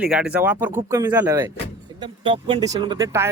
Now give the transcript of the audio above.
गाडीचा वापर खूप कमी झालेला आहे. एकदम टॉप कंडिशनमध्ये टायर.